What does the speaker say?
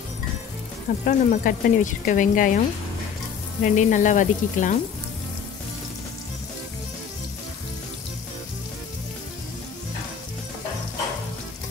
அப்புறம் நம்ம கட் பண்ணி வச்சுருக்க வெங்காயம் ரெண்டையும் நல்லா வதக்கிக்கலாம்.